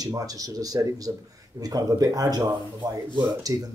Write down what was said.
You might have sort of said it was kind of a bit agile in the way it worked, even